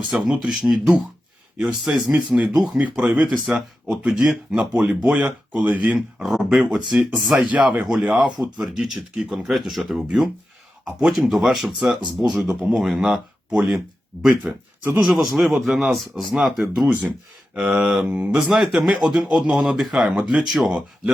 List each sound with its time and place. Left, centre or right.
0.1 s speech: centre
2.1 s speech: centre
4.7 s speech: centre
6.2 s speech: centre
15.0 s speech: centre
17.5 s speech: centre
18.5 s speech: centre